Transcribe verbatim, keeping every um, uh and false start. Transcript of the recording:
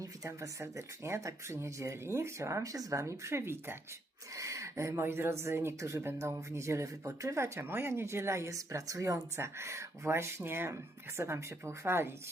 Witam Was serdecznie, tak przy niedzieli. Chciałam się z Wami przywitać. E, Moi drodzy, niektórzy będą w niedzielę wypoczywać, a moja niedziela jest pracująca. Właśnie chcę Wam się pochwalić.